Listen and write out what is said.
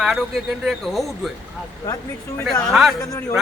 આરોગ્ય કેન્દ્ર એક હોવું જોઈએ. પ્રાથમિક સુવિધા ખાસ. આરોગ્ય કેન્દ્રની.